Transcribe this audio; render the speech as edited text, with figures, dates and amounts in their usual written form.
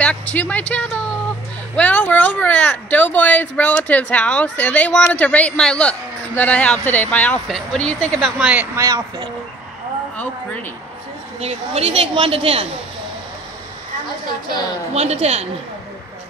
Back to my channel. Well, we're over at Doughboy's relative's house, and they wanted to rate my look that I have today, my outfit. What do you think about my outfit? Oh, pretty. What do you think, 1 to 10? I say 10. 1 to 10.